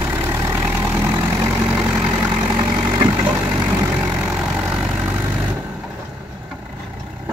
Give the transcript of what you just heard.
(no speech)